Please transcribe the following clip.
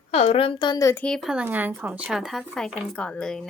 ขอเริ่มต้นดูที่พลังงานของชาวธาตุไฟกันก่อนเลย